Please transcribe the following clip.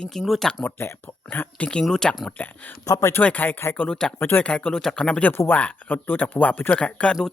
จริง ๆ รู้จักหมดแหละนะฮะจริง ๆ รู้จักหมดแหละเพราะไปช่วยใครใครก็รู้จักไปช่วยใครก็รู้จักคนนั้นไปช่วยผู้ว่าเขารู้จักผู้ว่าไปช่วยใครก็รู้